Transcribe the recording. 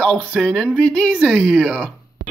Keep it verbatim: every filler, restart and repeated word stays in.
Auch Szenen wie diese hier.